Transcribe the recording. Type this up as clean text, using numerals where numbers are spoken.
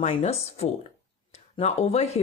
minus 4. Now over here,